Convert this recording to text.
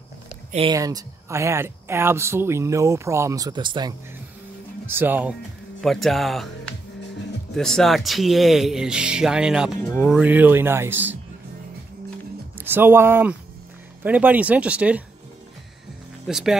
And I had absolutely no problems with this thing. So, but this TA is shining up really nice. So, if anybody's interested, this bad